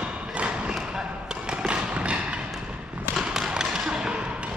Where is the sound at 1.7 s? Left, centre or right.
Right.